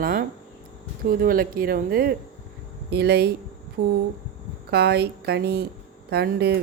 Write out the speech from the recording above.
தூதுவளைக்கீரை வந்து இலை, பூ, காய், கனி, தண்டு.